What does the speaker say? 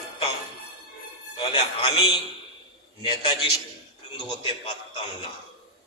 তাহলে আমি নেতাজি হতে পারতাম না।